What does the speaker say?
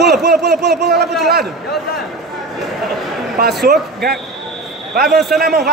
Pula, pula, pula, pula, pula lá pro outro lado. Passou, vai avançando a mão, vai.